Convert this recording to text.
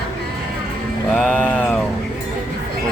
Wow.